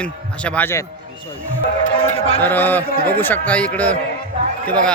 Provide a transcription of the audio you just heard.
अशा भाज्या आहेत. तर बघू शकता इकडं ते बघा.